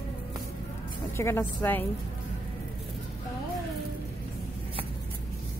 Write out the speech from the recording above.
What you gonna say? Thanks.